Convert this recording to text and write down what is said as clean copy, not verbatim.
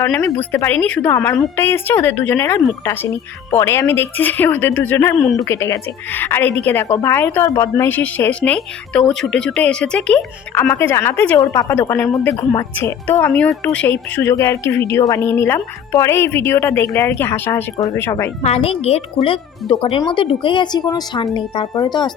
কারণে আমি বুঝতে পারিনি, শুধু আমার মুখটাই এসছে, ওদের দুজনের আর মুখটা আসেনি। পরে আমি দেখছি যে ওদের দুজনের মুন্ডু কেটে গেছে। আর এদিকে দেখো ভাইয়ের তো আর বদমাইশির শেষ নেই, তো ও ছুটে ছুটে এসেছে কি আমাকে জানাতে যে ওর পাপা দোকানের মধ্যে ঘুমাচ্ছে। তো আমিও একটু সেই সুযোগে আর কি ভিডিও বানিয়ে নিলাম। পরে এই ভিডিওটা দেখলে আর কি হাসাহাসি করবে সবাই। মানে গেট খুলে দোকানের মধ্যে ঢুকে গেছি, কোনো সার নেই। তারপরে তো।